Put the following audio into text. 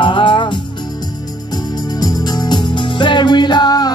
Seguila.